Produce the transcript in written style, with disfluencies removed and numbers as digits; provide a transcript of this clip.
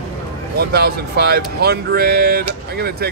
1,500. I'm going to take